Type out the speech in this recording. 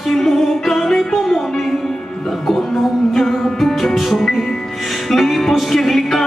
Μου κάνε υπομονή, δαγκώνω μια μπουκιά ψωμί, μήπως και γλυκά.